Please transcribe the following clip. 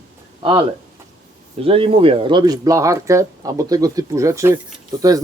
Ale jeżeli mówię, robisz blacharkę albo tego typu rzeczy, to to jest